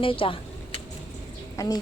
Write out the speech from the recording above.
เด้อจ้ะ อันนี้